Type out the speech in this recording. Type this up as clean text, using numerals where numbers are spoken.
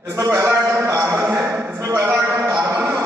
इसमें पहला atom carbon है, इसमें पहला एटम कार्बन है।